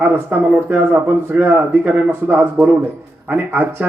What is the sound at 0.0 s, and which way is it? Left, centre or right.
Speech, right.